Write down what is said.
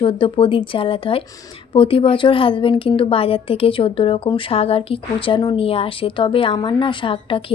14 প্রদীপ জ্বালাতে হয়। প্রতি বছর হাজব্যান্ড কিন্তু বাজার থেকে 14 রকম শাক আর কি কোচানো নিয়ে আসে। তবে আমার না শাকটা খেতে।